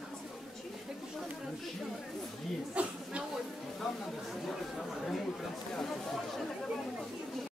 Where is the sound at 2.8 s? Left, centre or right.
Right.